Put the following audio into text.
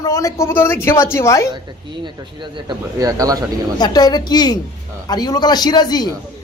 আমরা অনেক কবুতর দেখতে পাচ্ছি ভাই। একটা কিং, একটা সিরাজি, একটা কালা শার্টিং এর মধ্যে। একটা এটা কিং আর ইয়েলো কালার সিরাজি।